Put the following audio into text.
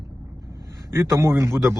І тому він буде.